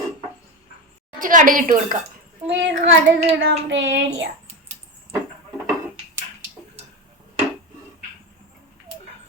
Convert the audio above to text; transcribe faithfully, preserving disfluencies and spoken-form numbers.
കുറച്ച് കടുക് ഇട്ട് കൊടുക്കാം. നീ കടുകിടാൻ പേടിയാ.